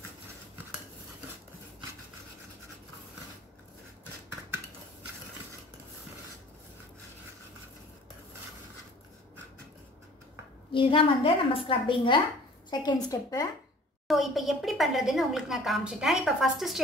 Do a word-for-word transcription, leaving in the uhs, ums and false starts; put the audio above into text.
இதுதான் வந்து நம்ம ஸ்க்ரப்பிங்கு second step. So இப்போ எப்படி பண்ணுறதுன்னு உங்களுக்கு நான் காமிச்சிட்டேன். இப்போ ஃபஸ்ட்டு ஸ்டெப்.